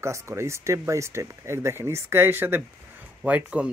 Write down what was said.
কাজ করা, step by step. এক দেখেন স্কাইয়ের সাথে হোয়াইট।